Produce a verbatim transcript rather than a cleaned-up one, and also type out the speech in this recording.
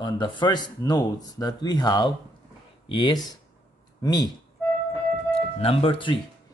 On the first notes that we have is Mi, number three.